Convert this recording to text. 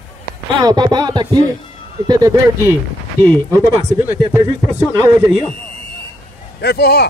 Ah, o Babá tá aqui, entendedor de... Ô, Babá, você viu, né? Tem até juiz profissional hoje aí, ó. E aí, forró?